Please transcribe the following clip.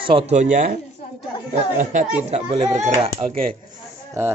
Sodonya tidak boleh bergerak. Oke.